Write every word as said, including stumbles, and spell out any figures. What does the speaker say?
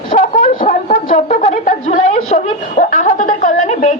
সকল সম্পদ জব্দ করে তা জুলাইয়ের শহীদ ও আহতদের কল্যাণে ব্যয়।